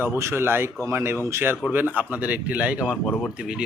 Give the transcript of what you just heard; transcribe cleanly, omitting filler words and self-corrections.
অবশ্যই like, comment এবং share করবেন। আপনাদের একটি লাইক আমার পরবর্তী ভিডিও।